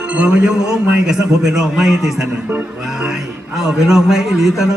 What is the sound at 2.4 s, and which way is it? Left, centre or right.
Speech, right.